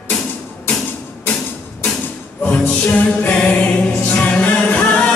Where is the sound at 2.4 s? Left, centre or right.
Centre.